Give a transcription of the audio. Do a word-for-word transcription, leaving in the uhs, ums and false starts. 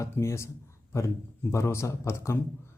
ఆత్మీయ భరోసా పథకం.